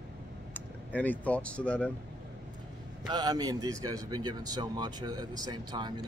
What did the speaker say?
Any thoughts to that end? I mean, these guys have been given so much at the same time.